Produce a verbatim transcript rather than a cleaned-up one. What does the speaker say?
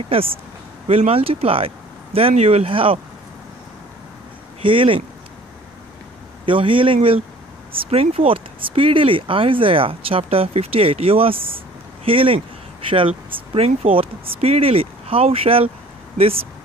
Uprightness will multiply. Then you will have healing. Your healing will spring forth speedily. Isaiah chapter fifty-eight. Your healing shall spring forth speedily. How shall this